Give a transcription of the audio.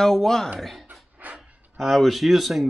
Know why. I was using